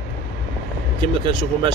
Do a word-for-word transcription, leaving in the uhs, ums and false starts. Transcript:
كما كنشوفوا.